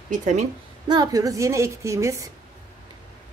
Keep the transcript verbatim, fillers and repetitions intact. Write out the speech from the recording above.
Vitamin. Ne yapıyoruz? Yeni ektiğimiz